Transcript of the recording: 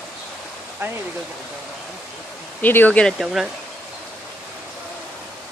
I need to go get a donut. Need to go get a donut.